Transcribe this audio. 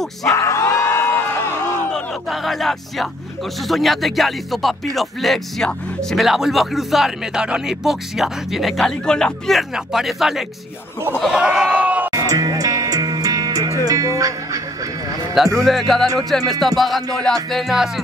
Mundo, rota galaxia. Con sus uñas de Gyal hizo papiroflexia. Si me la vuelvo a cruzar me dará una hipoxia. Tiene cali con las piernas, parece Alexia. La Rule cada noche me está pagando la cena. Si